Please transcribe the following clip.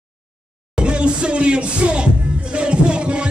Low sodium salt, no pork on.